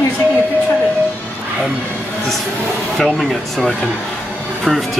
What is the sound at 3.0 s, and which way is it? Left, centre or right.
Speech, centre.